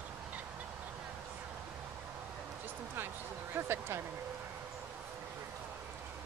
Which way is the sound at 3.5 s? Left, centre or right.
Right.